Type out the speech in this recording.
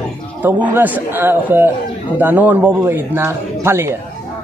Togu ga, oke, kuda non bobu idna paliya.